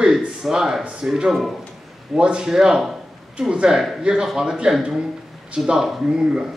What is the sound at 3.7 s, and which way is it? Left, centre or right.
Speech, centre.